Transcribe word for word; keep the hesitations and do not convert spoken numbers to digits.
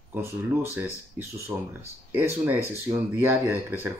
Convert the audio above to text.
con sus luces y sus sombras. Es una decisión diaria de crecer.